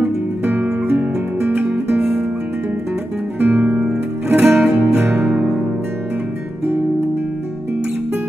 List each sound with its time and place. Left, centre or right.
0.0 s music: right
1.7 s music: centre
3.3 s music: right
4.4 s music: centre
5.2 s music: centre